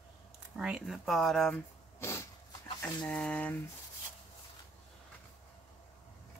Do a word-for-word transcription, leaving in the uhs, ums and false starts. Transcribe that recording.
Right in the bottom. And then